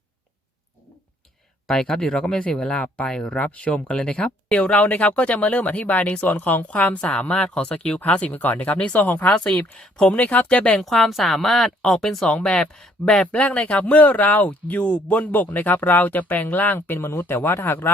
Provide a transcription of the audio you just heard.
ไปครับเดี๋ยวเราก็ไม่เสียเวลาไปรับชมกันเลยนะครับ เดี๋ยวเรานะครับก็จะมาเริ่มอธิบายในส่วนของความสามารถของสกิล passive กันก่อนนะครับในส่วนของ passive ผมนะครับจะแบ่งความสามารถออกเป็น 2 แบบ แบบแรกนะครับ เมื่อเราอยู่บนบกนะครับ เราจะแปลงร่างเป็นมนุษย์ แต่ว่าถ้าหากเรา